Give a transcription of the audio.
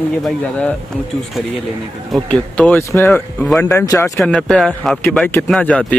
ये बाइक ज़्यादा चूज़ करी है लेने के लिए। ओके, तो इसमें one time charge करने पे आपकी बाइक कितना जाती है?